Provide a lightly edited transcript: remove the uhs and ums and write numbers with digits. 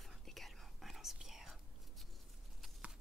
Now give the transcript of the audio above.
Également un lance-pierre.